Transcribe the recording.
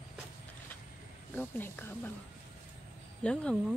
Gốc này cỡ bằng lớn hơn ngón.